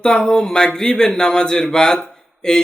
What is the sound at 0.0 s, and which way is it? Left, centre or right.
A man's voice, centre.